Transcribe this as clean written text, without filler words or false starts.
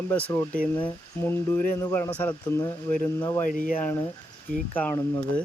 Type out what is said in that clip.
Bus റൂട്ടിൽ നിന്ന് മുണ്ടൂര് എന്ന് പറയുന്ന സ്ഥലത്തുനിന്ന് വരുന്ന വഴിയാണ് ഈ കാണുന്നത്.